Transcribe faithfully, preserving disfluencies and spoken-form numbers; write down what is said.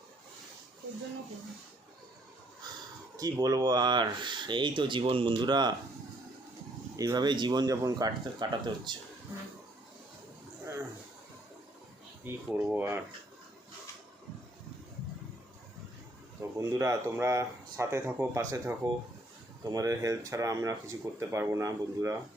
তোর জন্য করবো। কি বলবো আর, এই তো জীবন বন্ধুরা, এইভাবেই জীবনযাপন কাটতে কাটাতে হচ্ছে, কি করবো আর। তো বন্ধুরা, তোমরা সাথে থাকো, পাশে থাকো, তোমাদের হেল্প ছাড়া আমরা কিছু করতে পারবো না বন্ধুরা।